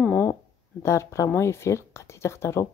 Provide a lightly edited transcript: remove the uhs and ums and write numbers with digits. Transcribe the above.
Мо дар прямой эфир қати духтаро.